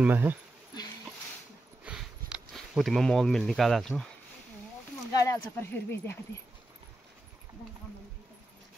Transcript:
में है। वो तो मैं मॉल में निकाला छूं। गाड़ी आल पर फिर भी देखती।